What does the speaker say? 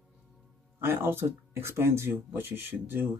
I also explained to you what you should do.